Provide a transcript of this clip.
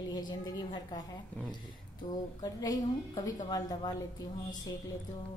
लिए ज़िंदगी भर का है, तो कर रही हूँ। कभी कभार दबा लेती हूँ, सेक लेती हूँ।